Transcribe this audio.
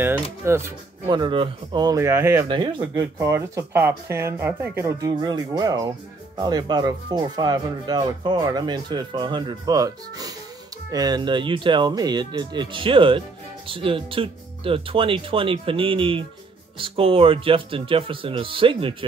And that's one of the only I have. Now, here's a good card. It's a Pop 10. I think it'll do really well. Probably about a $400 or $500 card. I'm into it for $100. And you tell me, it should. 2020 Panini Score Justin Jefferson, a signature.